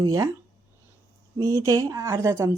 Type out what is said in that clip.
घेऊया. मी इथे अर्धा चमचा.